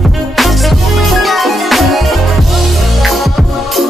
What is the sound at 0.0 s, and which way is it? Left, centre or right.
Music, centre.